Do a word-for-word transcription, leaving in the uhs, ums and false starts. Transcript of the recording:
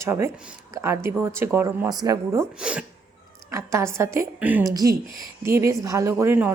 হবে। আর দিব হচ্ছে গরম মশলা গুঁড়ো আর তার সাথে ঘি দিয়ে বেশ ভালো করে।